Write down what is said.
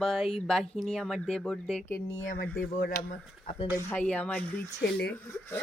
সবাই বাহিনী আমার দেবরদেরকে নিয়ে, আমার দেবর, আমার আপনাদের ভাই, আমার দুই ছেলে।